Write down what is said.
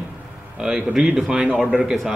एक redefined order के साथ।